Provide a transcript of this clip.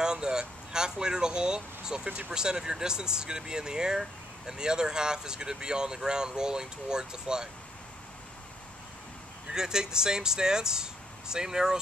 The halfway to the hole, so 50% of your distance is going to be in the air, and the other half is going to be on the ground rolling towards the flag. You're going to take the same stance, same narrow